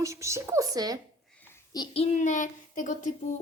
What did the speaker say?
Psikusy i inne tego typu.